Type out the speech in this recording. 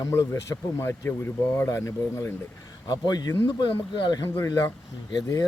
നമ്മൾ വിശപ്പ് മാറ്റിയ ഒരുപാട് അനുഭവങ്ങളുണ്ട്. അപ്പോൾ ഇന്നിപ്പോൾ നമുക്ക് അൽഹംദുലില്ലാ.